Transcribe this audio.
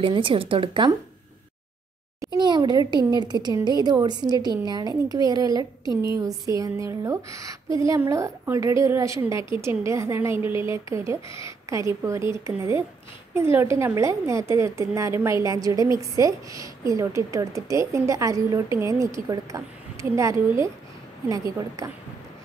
ഒന്ന് ചേർത്ത് കൊടുക്കാം. ഇനി ഞാൻ ഇവിടെ ഒരു ടിന്നെടുത്തിട്ടുണ്ട്. ഇത് ഓട്സിന്റെ ടിന്നാണ്. നിങ്ങൾക്ക് വേറെ വല്ല ടിന്ന് യൂസ് ചെയ്യാവുന്നേ ഉള്ളൂ. അപ്പോൾ ഇതിൽ നമ്മൾ ഓൾറെഡി ഒരു പ്രാവശ്യം ഉണ്ടാക്കിയിട്ടുണ്ട്. അതാണ് അതിന്റെ ഉള്ളിലേക്ക് ഒരു കരി പോലെ ഇരിക്കുന്നത്. ഇതിലോട്ട് നമ്മൾ നേരത്തെ ചേർത്തിരുന്ന ആ ഒരു മൈലാഞ്ചിയുടെ മിക്സ് ഇതിലോട്ട് ഇട്ട് കൊടുത്തിട്ട് ഇതിന്റെ അരുവിലോട്ട് ഇങ്ങനെ നീക്കി കൊടുക്കാം. ഇതിന്റെ അരുവിൽ ഇങ്ങനെ ആക്കി കൊടുക്കാം.